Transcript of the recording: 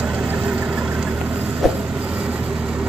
(no speech)